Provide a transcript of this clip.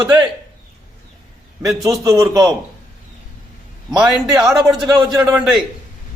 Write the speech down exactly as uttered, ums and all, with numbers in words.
మేము చూస్తూ ఊరుకోం. మా ఇంటి ఆడపడుచుగా వచ్చినటువంటి.